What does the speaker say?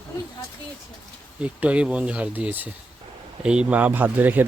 একটু আগে বোন ঝাড় দিয়েছে। এই মা ভাত রেখে।